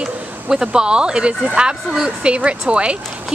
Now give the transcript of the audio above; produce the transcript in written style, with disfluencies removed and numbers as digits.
With a ball. It is his absolute favorite toy.